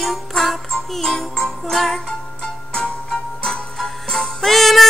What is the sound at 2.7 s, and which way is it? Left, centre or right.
Music, centre.